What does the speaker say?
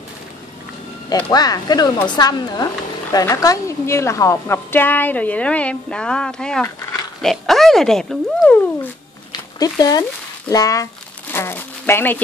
Đẹp quá à, cái đuôi màu xanh nữa. Rồi nó có như là hột ngọc trai rồi vậy đó mấy em. Đó, thấy không? Đẹp ơi là đẹp luôn. Tiếp đến là bạn này.